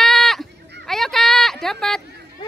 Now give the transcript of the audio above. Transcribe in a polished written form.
Ayo Kak, dapat.